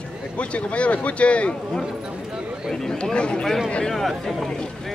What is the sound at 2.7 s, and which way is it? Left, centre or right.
Speech, centre.